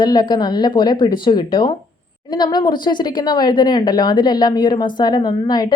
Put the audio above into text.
ഇതിലൊക്കെ നല്ല പോലെ പിടിച്ചു കിട്ടും. ഇനി നമ്മൾ മുറിച്ച് വെച്ചിരിക്കുന്ന വഴുതന ഉണ്ടല്ലോ, അതിലെല്ലാം ഈ ഒരു മസാല നന്നായിട്ട്